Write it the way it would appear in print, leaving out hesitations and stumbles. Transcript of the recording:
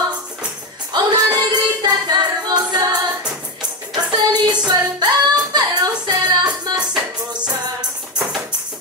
A una negrita carbosa, no se hizo el pelo, pero será más hermosa.